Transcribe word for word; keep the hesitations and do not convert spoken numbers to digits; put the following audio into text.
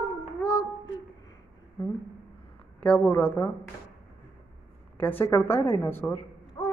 वो हम्म, क्या बोल रहा था? कैसे करता है डायनासोर?